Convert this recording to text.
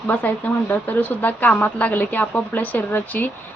बसायचं म्हटलं तरीसुद्धा कामात लागलं की आपापल्या शरीराची.